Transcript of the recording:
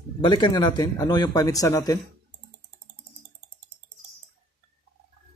Balikan nga natin, ano yung pamitsa natin?